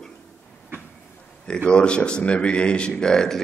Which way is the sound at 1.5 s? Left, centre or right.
Centre.